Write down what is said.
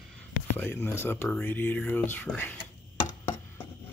Fighting this upper radiator hose for